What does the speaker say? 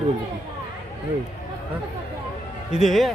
ఇది.